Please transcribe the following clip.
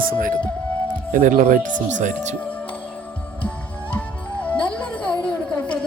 രസമായിരുന്നു. ഞാൻ എല്ലാവരുമായിട്ട് സംസാരിച്ചു. നല്ലൊരു കൈയടി കൊടുക്കാം.